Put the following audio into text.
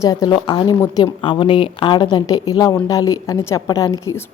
జాతిలో ఆనిముత్యం అవని, ఆడదంటే ఇలా ఉండాలి అని చెప్పడానికి.